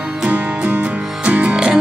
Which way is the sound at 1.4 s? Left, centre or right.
Centre.